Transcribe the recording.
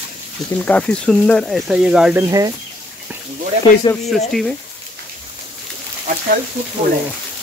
लेकिन काफ़ी सुंदर ऐसा ये गार्डन है केशव सृष्टि में। 28 फूट खोल है।